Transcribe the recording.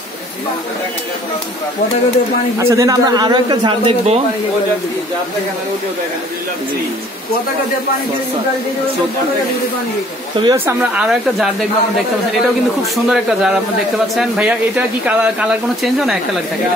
আচ্ছা, দেন আমরা আরো একটা ঝাড় দেখবো। তো ভিউয়ার্স, আমরা আরো একটা ঝাড় দেখবো, আপনারা দেখতে পাচ্ছেন এটাও কিন্তু খুব সুন্দর একটা ঝাড়, আপনারা দেখতে পাচ্ছেন। ভাইয়া এটা কি কালার কোনো চেঞ্জ হয় না, এক কালার থাকে?